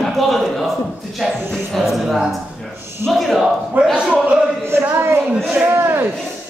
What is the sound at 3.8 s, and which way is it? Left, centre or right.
Speech, right.